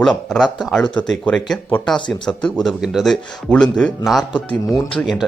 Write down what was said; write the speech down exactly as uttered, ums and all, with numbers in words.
மூலம் இரத்த அழுத்தத்தை குறைக்க பொட்டாசியம் சத்து உதவுகின்றது. உளுந்து நாற்பத்தி மூன்று என்ற.